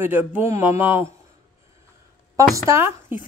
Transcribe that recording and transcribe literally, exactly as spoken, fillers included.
De Bonne Maman pasta. Die